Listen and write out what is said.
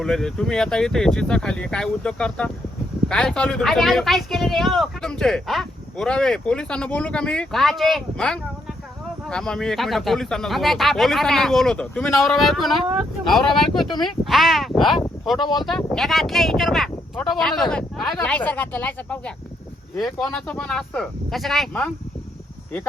बोलले तुम्ही आता इथे चिचा खाली काय उद्योग करता? काय चालू आहे तुमचं? आम्ही अजून काहीच केलं नाही हो. तुमचे हा? पुरावे पोलिसांना बोलू का मी? काचे? मग थांबा, मी एक मिनिट पोलिसांना बोलवतो. थांबा, थांबा, थांबा. पोलिसांना बोलवतो. तुम्ही नवरा बायको ना? नवरा बायको आहे तुम्ही? हा. हा, खोटं बोलता? हे घातलं विचारू बा. खोटं बोलता काय घातलंय? लायसर घातलं, लायसर पाहू घ्या. हे कोणाचं पण असतं. कसं काय? मग हे.